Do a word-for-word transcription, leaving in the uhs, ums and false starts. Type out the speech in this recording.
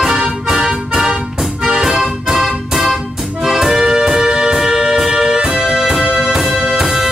(no speech)